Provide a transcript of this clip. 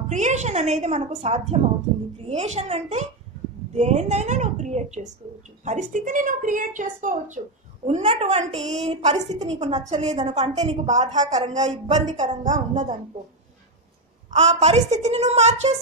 Creation అనేది మనకు సాధ్యమవుతుంది. క్రియేషన్ అంటే దేన్నైనా నువ్వు క్రియేట్ చేసుకోవచ్చు, పరిస్థితిని నువ్వు క్రియేట్ చేసుకోవచ్చు. ఉన్నటువంటి పరిస్థితి నీకు నచ్చలేదనుకో, అంటే నీకు బాధాకరంగా ఇబ్బందికరంగా ఉన్నదనుకో, ఆ పరిస్థితిని నువ్వు మార్చేసుకో.